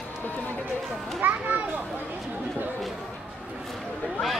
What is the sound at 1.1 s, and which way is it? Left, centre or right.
Speech, right.